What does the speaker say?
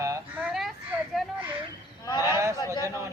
મારા સ્વજનોની. મારા સ્વજનોની.